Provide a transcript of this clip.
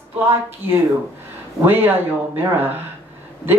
Like you. We are your mirror.